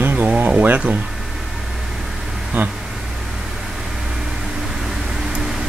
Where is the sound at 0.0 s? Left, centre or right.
Right.